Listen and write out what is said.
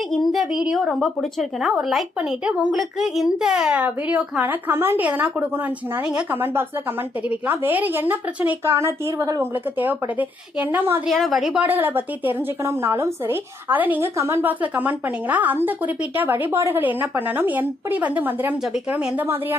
இந்த வீடியோ ரொம்ப பிடிச்சிருக்குன்னா ஒரு லைக் பண்ணிட்டு உங்களுக்கு இந்த வீடியோக்கான கமெண்ட் எதனா கொடுக்கணும்னு நினச்சிங்கன்னா நீங்கள் கமெண்ட் பாக்ஸில் கமெண்ட் தெரிவிக்கலாம். வேறு என்ன பிரச்சனைக்கான தீர்வுகள் உங்களுக்கு தேவைப்படுது, என்ன மாதிரியான வழிபாடுகளை பற்றி தெரிஞ்சுக்கணும்னாலும் சரி, அதை நீங்கள் கமெண்ட் பாக்ஸில் கமெண்ட் பண்ணீங்கன்னா அந்த குறிப்பிட்ட வழிபாடுகள் என்ன பண்ணணும், எப்படி வந்து மந்திரம் ஜபிக்கணும், எந்த மாதிரியான